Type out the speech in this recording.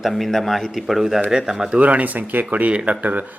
ತಮ್ಮಿಂದ ಮಾಹಿತಿ ಪಡೆಯುವುದಾದರೆ ತಮ್ಮ ದೂರವಾಣಿ ಸಂಖ್ಯೆ ಕೊಡಿ ಡಾಕ್ಟರ್.